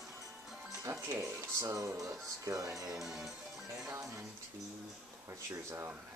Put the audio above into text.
Okay, so let's go ahead and head on into Torture Zone.